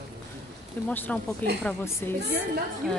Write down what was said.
Vou mostrar um pouquinho pra vocês.